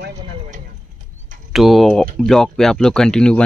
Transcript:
तो ब्लॉग पे आप लोग कंटिन्यू।